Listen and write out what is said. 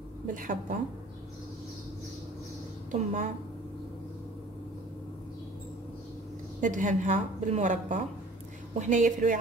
بالحبة، ثم ندهنها بالمربى. وهنايا في الوعاء.